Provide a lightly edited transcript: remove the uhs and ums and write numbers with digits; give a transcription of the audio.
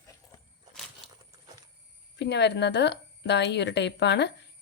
പിന്നെ വരുന്നത് ദാ ഈ ഒരു ടൈപ്പാണ്.